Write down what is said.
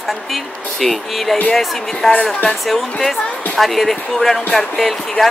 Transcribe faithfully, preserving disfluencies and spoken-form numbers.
Infantil. Sí. Y la idea es invitar a los transeúntes a sí. que descubran un cartel gigante.